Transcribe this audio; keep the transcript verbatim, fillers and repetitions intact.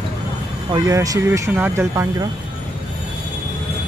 और यह है श्री विश्वनाथ जलपान गृह।